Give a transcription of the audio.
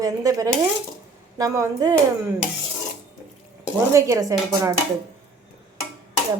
வெந்த பிறகு நம்ம வந்து முருங்கைக்கீரை சேர்க்க போகிறோம். அடுத்தது.